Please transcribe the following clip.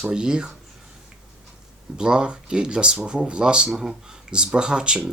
Своїх благ і для свого власного збагачення.